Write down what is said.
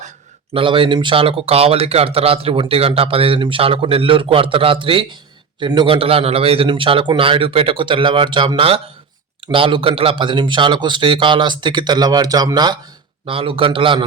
40 నిమిషాలకు, కావలికి అర్ధరాత్రి 1 గంట 15 నిమిషాలకు, నెల్లూరుకు అర్ధరాత్రి 2 గంటల 45 నిమిషాలకు, నాయుడుపేటకు తెల్లవారుజామున 4 గంటల 10 నిమిషాలకు, శ్రీకాళహస్తికి తెల్లవారుజామున 4 గంటల.